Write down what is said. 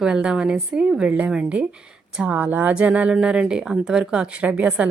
వెళ్దాం అనేసి వెళ్ళామండి. చాలా జనాలు ఉన్నారండి. అంతవరకు అక్షరాభ్యాసాలు.